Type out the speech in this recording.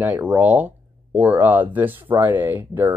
Night Raw or this Friday